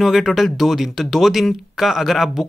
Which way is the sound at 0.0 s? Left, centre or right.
Centre.